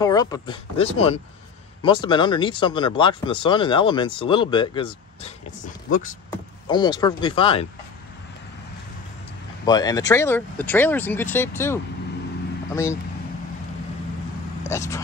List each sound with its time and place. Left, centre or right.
0.0 s speech: centre
9.7 s speech: centre
14.6 s speech: centre